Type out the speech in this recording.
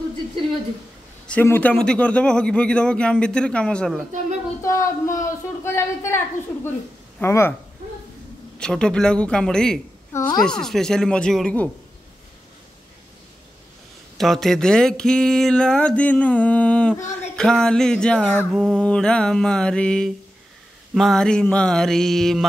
ସେ ମୁତାମୁତି କରିଦେବ, ହଗି ଫଗି ଦେବ କ୍ୟାମ୍ପ ଭିତରେ, କାମ ସରିଲା। ତମେ ଭୂତ ସୁଟ୍ କରିବା ଭିତରେ ଆକୁ ସୁଟ୍ କରିବ। ହଁ ବା, ଛୋଟ ପିଲାକୁ କାମୁଡ଼େଇ, ସ୍ପେଶାଲି ମଝି ଗୋଡ଼କୁ। ତତେ ଦେଖିଲା ଦିନୁ ଖାଲି ଯା ବୁଢ଼ା ମାରି ମାରି ମାରି।